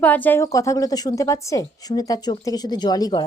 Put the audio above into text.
আর যাই হোক, কথাগুলো তো শুনতে পাচ্ছে, শুনে তার চোখ থেকে শুধু জলই গড়াচ্ছে।